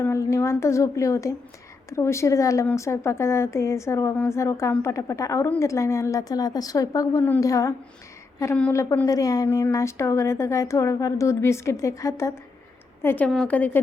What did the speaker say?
मला निवांत झोपले होते. तर उशीर झाला मग स्वयंपाकाचा ते सर्व, मग सर्व काम पटापटा आवरून घेतलं आणि आणला चला आता स्वयंपाक बनवून घ्यावा, कारण मुलं पण घरी आहे आणि नाश्ता वगैरे तर काय थोडंफार दूध बिस्किट ते खातात, त्याच्यामुळं कधी कधी.